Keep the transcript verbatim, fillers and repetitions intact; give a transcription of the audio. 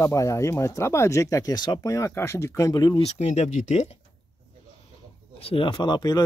Trabalhar aí, mas trabalha do jeito que tá aqui. É só põe uma caixa de câmbio ali, o Luiz Cunha deve de ter. Você já falar pra ele.